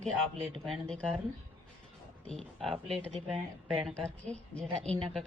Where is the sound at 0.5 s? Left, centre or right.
Centre.